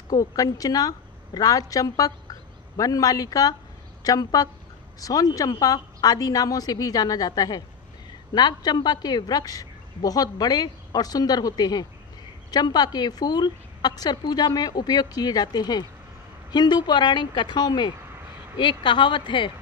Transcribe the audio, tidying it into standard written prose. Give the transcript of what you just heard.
को कंचना, राज चंपक, वनमालिका, चंपक, सोन चंपा आदि नामों से भी जाना जाता है। नागचंपा के वृक्ष बहुत बड़े और सुंदर होते हैं। चंपा के फूल अक्सर पूजा में उपयोग किए जाते हैं। हिंदू पौराणिक कथाओं में एक कहावत है।